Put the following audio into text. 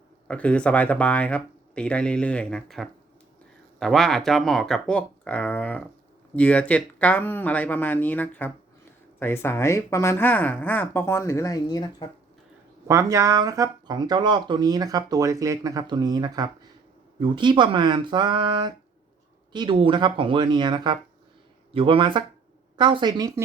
ก็คือสบายๆครับ ตีได้เรื่อยๆนะครับ แต่ว่าอาจจะเหมาะกับพวก เหยื่อ 7 กรัมอะไรประมาณนี้นะครับ ใส่สายประมาณ 5 ปอนด์หรืออะไรอย่างนี้นะครับ ความยาวนะครับของเจ้ารอกตัวนี้นะครับ ตัวเล็กๆนะครับ ตัวนี้นะครับ อยู่ที่ประมาณสัก ที่ดูนะครับของเวอร์เนียนะครับ อยู่ประมาณสัก 9 เซนนิด